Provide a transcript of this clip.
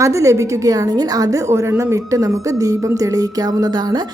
അത് ലഭിക്കുകയാണെങ്കിൽ അത് ഒരെണ്ണം ഇട്ട് നമുക്ക് ദീപം തെളിയിക്കാവുന്നതാണ്.